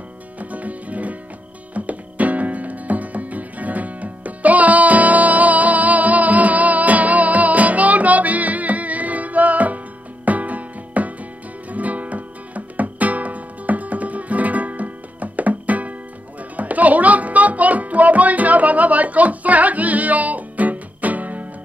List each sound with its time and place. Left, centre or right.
0.4 s music: right